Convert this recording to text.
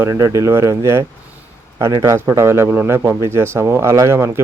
India delivery ఉంది. అన్ని transport available ఉన్నాయి, పంపించేస్తాము. అలాగే మనకి.